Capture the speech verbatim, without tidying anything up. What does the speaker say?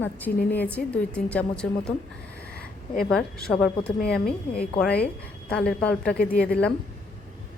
আর চিনি নিয়েছি দুই তিন চামচের মতন। এবার সবার প্রথমে আমি এই কড়াইয়ে তালের পাল্পটাকে দিয়ে দিলাম।